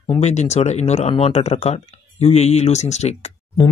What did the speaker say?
Mumbai இந்தியன்ஸோட இன்னொரு unwanted record UAE losing streak.